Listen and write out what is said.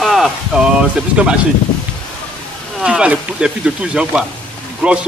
Ah, c'est plus qu'un marché. Tu vois les filles de tous gens, quoi. Grosses.